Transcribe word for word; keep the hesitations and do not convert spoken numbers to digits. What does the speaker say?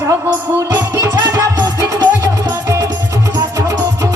সাজাবো ফুলের বিছানা পবিত্র অন্তরে, সাজাবো।